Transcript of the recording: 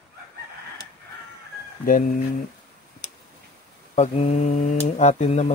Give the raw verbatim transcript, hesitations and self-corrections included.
Then pag atin naman.